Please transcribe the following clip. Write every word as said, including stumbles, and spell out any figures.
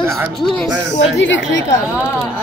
Let's do this. What did you click on?